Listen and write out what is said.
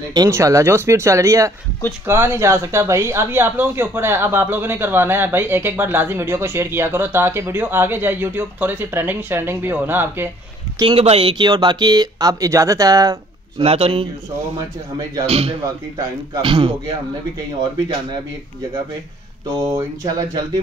इंशाल्लाह जो स्पीड चल रही है कुछ कहा नहीं जा सकता भाई। अब ये आप लोगों के ऊपर है, अब आप लोगों ने करवाना है भाई। एक एक बार लाजिम वीडियो को शेयर किया करो ताकि वीडियो आगे जाए, यूट्यूब थोड़ी सी ट्रेंडिंग श्रेंडिंग भी हो ना आपके किंग भाई की। और बाकी आप इजाज़त है, मैं तो सो मच, हमें इजाज़त है, वाकई टाइम काफ़ी हो गया, हमने भी कहीं और भी जाना है अभी एक जगह पे, तो इंशाल्लाह जल्दी।